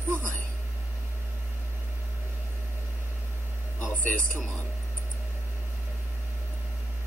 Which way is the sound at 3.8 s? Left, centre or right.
Left.